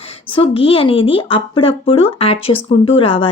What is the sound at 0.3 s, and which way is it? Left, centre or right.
Speech, centre.